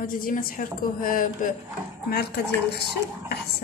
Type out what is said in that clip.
ديما تحركوه بمعلقه ديال الخشب أحسن.